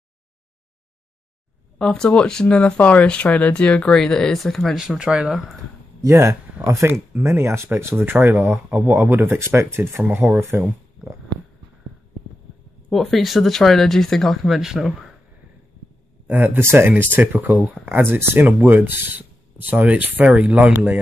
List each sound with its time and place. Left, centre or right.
1.8 s speech: centre
6.0 s speech: right
11.0 s heart sounds: centre
12.9 s speech: centre
16.3 s speech: right